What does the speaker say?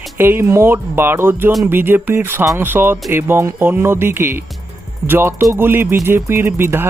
এই মোট 12 জন বিজেপির সাংসদ এবং অন্যদিকে যতগুলি বিজেপির বিধায়ক।